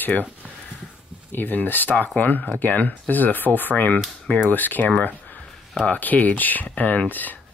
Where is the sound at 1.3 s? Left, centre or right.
Left.